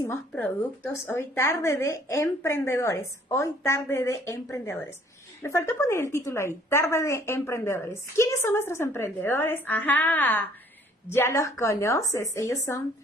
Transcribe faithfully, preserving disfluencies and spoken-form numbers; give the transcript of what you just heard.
Productos hoy tarde de emprendedores. Hoy tarde de emprendedores. Me faltó poner el título ahí, tarde de emprendedores. ¿Quiénes son nuestros emprendedores? Ajá, ya los conoces. Ellos son